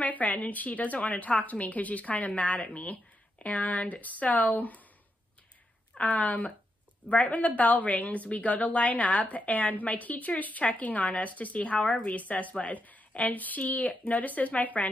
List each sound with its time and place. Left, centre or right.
0.0 s a woman's voice: left
5.9 s a woman's voice: left